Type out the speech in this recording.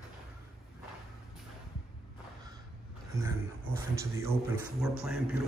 And then off into the open floor plan, beautiful.